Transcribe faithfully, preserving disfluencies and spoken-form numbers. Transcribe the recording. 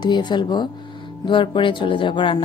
ধুয়ে ফেলবো, ধোয়ার পরে চলে যাব রান্না।